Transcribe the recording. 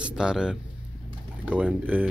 Stare gołębie.